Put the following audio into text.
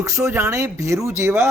વૃક્ષો જાણે ભેરુ જેવા.